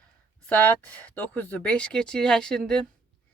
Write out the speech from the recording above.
Saat 9'u 5 geçiyor şimdi.